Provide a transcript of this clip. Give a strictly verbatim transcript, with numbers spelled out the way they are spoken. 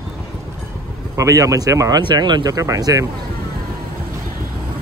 Và bây giờ mình sẽ mở ánh sáng lên cho các bạn xem.